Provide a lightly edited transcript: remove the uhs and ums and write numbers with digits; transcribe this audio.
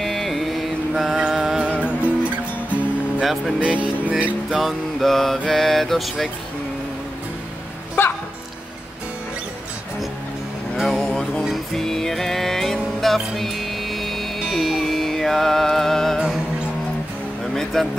War, darf man nicht andere erschrecken. Bah! Ja, drum 4 in der Früh mit einem.